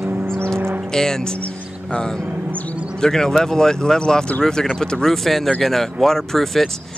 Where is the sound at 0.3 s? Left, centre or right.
Right.